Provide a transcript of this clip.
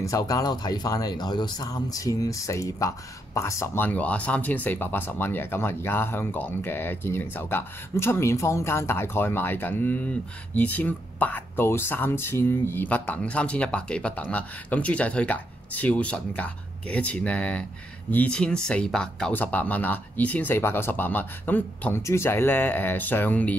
零售價咧，我睇翻咧，原來去到3480蚊嘅話，3480蚊嘅。咁啊，而家香港嘅建議零售價，咁出面坊間大概賣緊2800到3200不等，3100幾不等啦。咁豬仔推介超筍價，幾多錢呢？2498蚊啊！2498蚊。咁同豬仔咧上年。